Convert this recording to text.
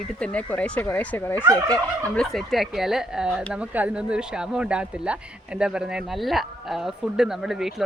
വീട്ടിൽ തന്നെ കുറേശ്ശെ കുറേശ്ശെ കുറേശ്ശെയൊക്കെ നമ്മൾ സെറ്റാക്കിയാൽ നമുക്ക് അതിനൊന്നും ഒരു ക്ഷാമം ഉണ്ടാകത്തില്ല. എന്താ പറയുന്നത്, നല്ല ഫുഡ് നമ്മുടെ വീട്ടിൽ.